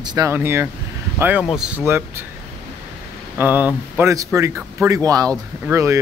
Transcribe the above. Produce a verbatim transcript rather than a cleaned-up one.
Down here. I almost slipped, um, but it's pretty, pretty wild. It really